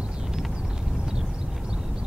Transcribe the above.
(no speech)